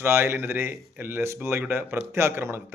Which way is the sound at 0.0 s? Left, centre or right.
Right.